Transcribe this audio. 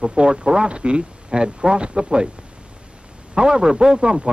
before Kurosky had crossed the plate. However, both umpires